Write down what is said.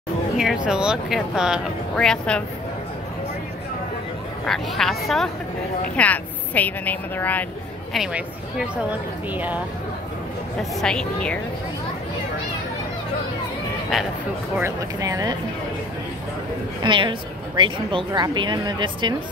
Here's a look at the Wrath of Rakshasa. I cannot say the name of the ride. Anyways, here's a look at the site here. At the food court looking at it. And there's Raging Bull dropping in the distance.